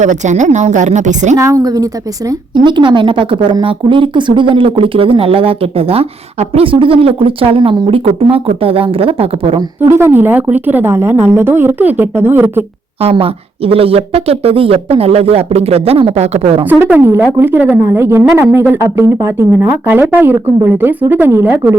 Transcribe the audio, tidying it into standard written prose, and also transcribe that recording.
Our channel. நான் உங்க அருணா பேசுறேன். நான் உங்க வினிதா பேசுறேன். இன்னைக்கு நாம என்ன பார்க்க போறோம்னா, குளிருக்கு சுடுதண்ணில குளிக்கிறது நல்லதா கெட்டதா, அப்படியே சுடுதண்ணில குளிச்சாலும் நம்ம முடி கொட்டுமா கொட்டாதாங்கிறத பார்க்க போறோம். சுடுதண்ணில குளிக்கிறதால நல்லதும் இருக்கு, கெட்டதும் இருக்கு. ஆமா, இதுல எப்ப கெட்டது எப்ப நல்லது அப்படிங்கறத நம்ம பார்க்க போறோம். சுடுதண்ணியில குளிக்கிறதுனால என்ன நன்மைகள் அப்படின்னு பாத்தீங்கன்னா, களைப்பா இருக்கும் பொழுது சுடுதண்ணியில.